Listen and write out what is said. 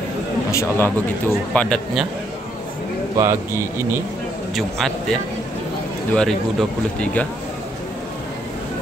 Masya Allah, begitu padatnya pagi ini Jumat ya, 2023.